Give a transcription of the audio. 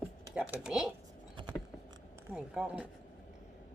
จับแบบนี้ ไหนกล้อง